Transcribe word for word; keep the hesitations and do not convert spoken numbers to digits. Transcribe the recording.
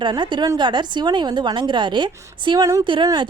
திருவெண்காடர் சிவனை வந்து வணங்குறாரு. சிவனும் திரு.